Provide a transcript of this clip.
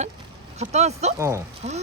갖다 놨어? 어.